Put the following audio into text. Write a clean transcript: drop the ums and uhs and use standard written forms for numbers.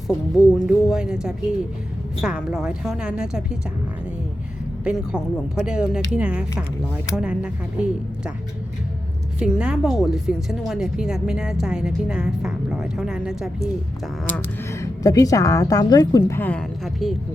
สมบูรณ์ด้วยนะจ๊ะพี่300เท่านั้นนะจ๊ะพี่จ๋านี่เป็นของหลวงพ่อเดิมนะพี่นะ300เท่านั้นนะคะพี่จ้ะ สิงห์หน้าโบสถ์หรือสิงห์ชนวนเนี่ยพี่นัทไม่แน่ใจนะพี่นะ300เท่านั้นนะจ๊ะพี่จ๋า จ้ะพี่จ๋าตามด้วยขุนแผนค่ะพี่